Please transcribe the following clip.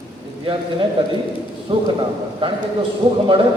વિદ્યાર્થીને કદી સુખ ના મળે, કારણ કે જો સુખ મળે.